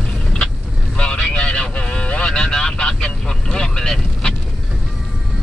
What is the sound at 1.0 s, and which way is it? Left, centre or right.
Vehicle, centre.